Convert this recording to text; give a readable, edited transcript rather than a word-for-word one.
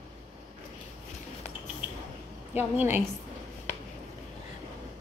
Y'all be nice.